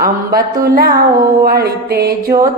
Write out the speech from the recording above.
अंबा तुला ओवाळीते ज्योत.